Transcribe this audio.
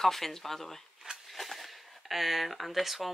Coffins, by the way. And this one